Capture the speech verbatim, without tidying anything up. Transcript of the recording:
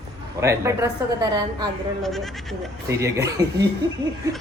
കുറേ അപ്പൊ ഡ്രസ്സൊക്കെ തരാൻ ആഗ്രഹമുള്ളത്. ശരിയൊക്കെ.